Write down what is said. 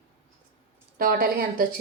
టోటల్గా ఎంత వచ్చింది?